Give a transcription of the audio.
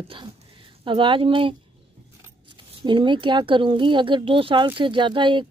था। अब आज मैं इनमें क्या करूँगी, अगर 2 साल से ज़्यादा एक।